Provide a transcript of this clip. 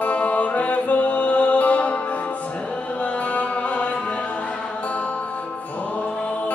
Forever, selamanya.